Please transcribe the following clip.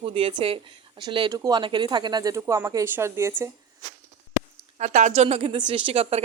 দিয়েছে। আসলে এটুকু অনেকেরই থাকে না যেটুকু আমাকে ঈশ্বর দিয়েছে, আর তার জন্য কিন্তু সৃষ্টিকর্তার।